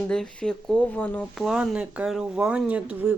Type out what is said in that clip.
Модифіковано плани керування двигуном.